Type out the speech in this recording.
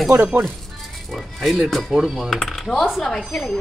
போடு போடு. ஹைலைட்டை போடு முதல்ல. ரோஸ்ல வைக்கல.